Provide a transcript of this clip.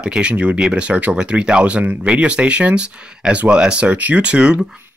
Application, you would be able to search over 3,000 radio stations, as well as search YouTube.